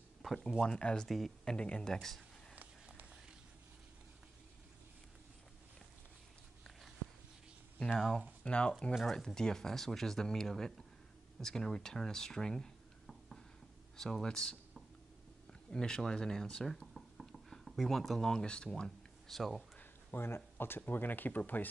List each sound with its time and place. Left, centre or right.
0.2 s speech: centre
2.9 s run: centre
8.5 s speech: centre
15.7 s speech: centre
19.2 s speech: centre
19.8 s speech: left